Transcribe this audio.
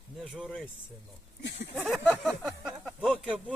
Не журись, синок. Доки